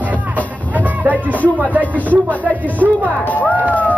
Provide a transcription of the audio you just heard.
Дайте шума, дайте шума, дайте шума!